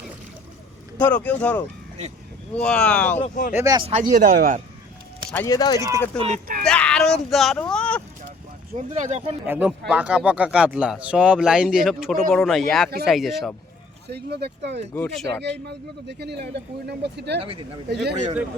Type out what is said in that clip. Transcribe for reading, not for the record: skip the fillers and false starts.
ধরো, কেউ ধরো। ওয়াও, এবার সাজিয়ে দাও, এবার সাজিয়ে দাও, এদিক থেকে তুলি। দারুণ দারুণ। বন্ধুরা, যখন একদম পাকা পাকা কাতলা, সব লাইন দিয়ে, সব ছোট বড় নাই, একই সাইজের সব। সেইগুলো দেখতে হবে। ঠিক আছে, Good shot. আগে এই মাছগুলো তো দেখে নিলাম। এটা 20 নম্বর সিটে, এই যে।